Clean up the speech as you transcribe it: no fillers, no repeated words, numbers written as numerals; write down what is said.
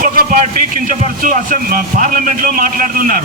ఒక party కించపరుస్తూ parliament లో మాట్లాడుతున్నారు.